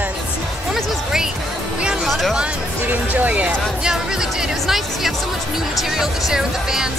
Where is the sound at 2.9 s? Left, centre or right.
Right.